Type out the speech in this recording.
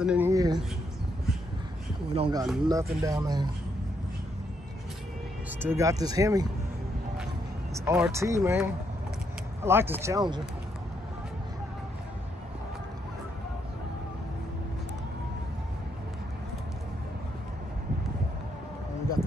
In here. We don't got nothing down there. Still got this Hemi. It's RT, man. I like this Challenger. We got the